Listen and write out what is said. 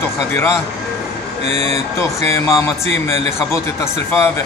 תוך הדירה, תוך מאמצים לכבות את השרפה.